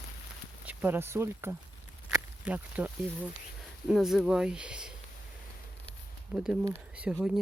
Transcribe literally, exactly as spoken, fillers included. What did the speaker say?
Чи парасолька, як то його називають. Будемо сьогодні.